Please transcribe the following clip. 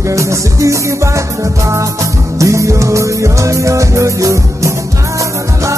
Eu sei que vai me levar. Yo, yo, yo, yo, yo.